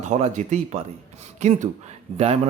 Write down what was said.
ধরা যেতেই পারে, কিন্তু ডায়মন্ড।